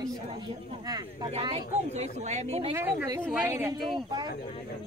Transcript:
อยากได้กุ้งสวยๆมีไหมกุ้งสวยๆเนี่ย จริง